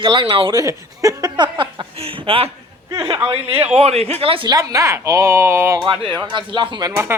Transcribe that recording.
กำลังเนาดิ ฮะคือเอาอีหลีโอนี่คือกำลังสิล่ำนะโอ้ก่อนนี่ว่ากำลังสิล่ำเหมือนว่า